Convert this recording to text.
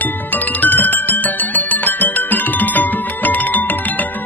(no speech)